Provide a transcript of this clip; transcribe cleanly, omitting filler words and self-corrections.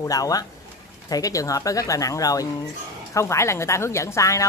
Đầu á thì cái trường hợp đó rất là nặng rồi. Không phải là người ta hướng dẫn sai đâu.